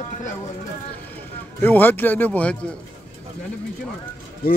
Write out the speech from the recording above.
ايوا هاد العنب وهاد العنب 200.